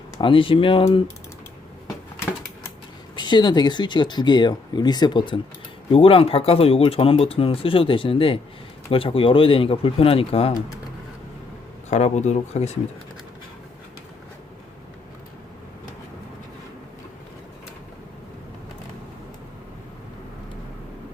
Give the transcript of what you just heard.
아니시면 PC에는 되게 스위치가 두 개예요. 요 리셋 버튼 요거랑 바꿔서 요걸 전원 버튼으로 쓰셔도 되시는데 이걸 자꾸 열어야 되니까 불편하니까 갈아 보도록 하겠습니다.